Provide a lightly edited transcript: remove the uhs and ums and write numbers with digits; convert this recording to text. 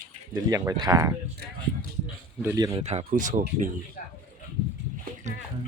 เดี๋ยวเลี้ยงไว้ท่า เดี๋ยวเลี้ยงไว้ท่าผู้โชคดี